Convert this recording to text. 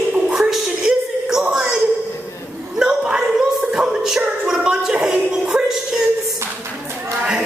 Hateful Christian isn't good. Nobody wants to come to church with a bunch of hateful Christians.